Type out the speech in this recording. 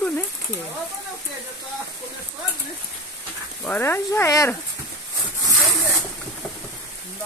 Né? Porque agora já era.